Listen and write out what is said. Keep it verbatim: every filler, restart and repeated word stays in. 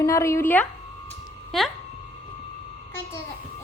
അറിയൂല. ഏ?